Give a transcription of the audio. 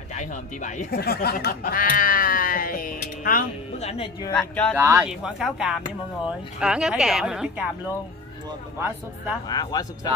Chạy hòm chị Bảy. Hai. Không, bức ảnh này chưa cho Rồi. Chuyện quảng cáo càm nha mọi người. Thấy Quảng cáo càm hả? rõ được cái càm luôn. Quá xuất sắc. Quá xuất sắc.